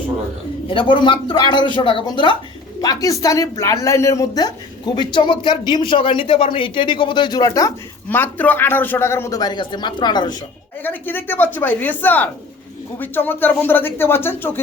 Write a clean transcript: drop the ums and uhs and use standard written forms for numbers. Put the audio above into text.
টাকা। এটা পড়বে মাত্র 1800 টাকা। বন্ধুরা, পাকিস্তানি ব্লাড লাইনের মধ্যে খুবই চমৎকার ডিম সহকারে নিতে পারবেন এই টেডি কবুতরের জোড়াটা মাত্র 1800 টাকার মধ্যে বাইরে কাছে, মাত্র 1800। এখানে কি দেখতে পাচ্ছি ভাই? রেসার, খুবই চমৎকার বন্ধুরা দেখতে পাচ্ছেন চোখে।